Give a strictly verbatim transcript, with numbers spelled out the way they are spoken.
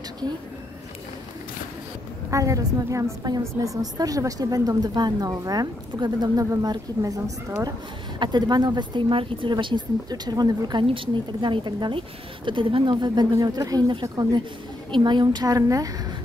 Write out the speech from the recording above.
Ale rozmawiałam z panią z Maison Store, że właśnie będą dwa nowe. W ogóle będą nowe marki w Maison Store. A te dwa nowe z tej marki, które właśnie jest ten czerwony wulkaniczny i tak dalej, i tak dalej, to te dwa nowe będą miały trochę inne flakony i mają czarne.